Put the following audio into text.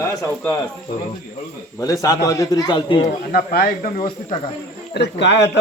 सावकाश, भले 7 वाजले तरी चालतील. अण्णा, पाय एकदम व्यवस्थित टाका. अरे काय आता.